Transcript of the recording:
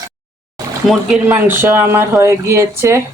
মুরগির মাংস আমার হয়ে গিয়েছে।